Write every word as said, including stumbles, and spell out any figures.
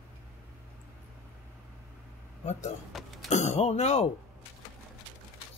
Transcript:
What the? Oh no!